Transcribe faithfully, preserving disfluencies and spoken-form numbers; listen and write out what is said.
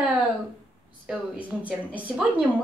Извините, сегодня мы